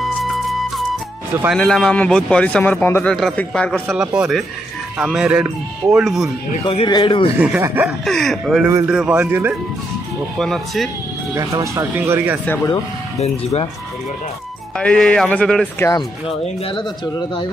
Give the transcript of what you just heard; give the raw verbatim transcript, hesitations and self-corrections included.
ତ ଫାଇନାଲି ଆମେ ଆମ ବହୁତ ପରିଶ୍ରମରେ ପନ୍ଦରଟା ଟ୍ରାଫିକ୍ ପାର କରିସାରିଲା ପରେ ଆମେ ରେଡ୍ ଓଲ୍ଡ ବୁଲ୍ କହୁଛି, ରେଡ୍ ବୁଲ୍, ଓଲ୍ଡ ବୁଲ୍ରେ ପହଞ୍ଚିଗଲେ। ଓପନ୍ ଅଛି। ଗାଡ଼ିଟା ବାସ୍ ପାର୍କିଂ କରିକି ଆସିବାକୁ ପଡ଼ିବ, ଦେନ୍ ଯିବା। ଭାଇ, ଆମ ସହିତ ଗୋଟେ ସ୍କାମ୍। ତ ଚୋରଟା।